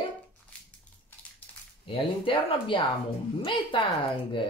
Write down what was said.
E all'interno abbiamo Metang,